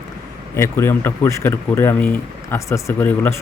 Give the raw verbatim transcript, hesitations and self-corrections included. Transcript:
অ্যাকোয়ারিয়ামটা পরিষ্কার করে আমি আস্তে আস্তে করে এগুলো।